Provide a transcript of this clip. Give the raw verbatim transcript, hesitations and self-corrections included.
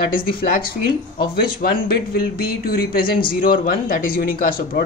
That is the flags field, of which one bit will be to represent zero or one, that is unicast or broadcast.